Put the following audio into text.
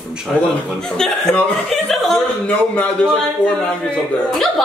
From China, Hold on. One from No, there's no there's like 4 magnets up there. You know.